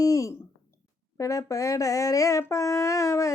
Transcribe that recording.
पड पड रे पाव.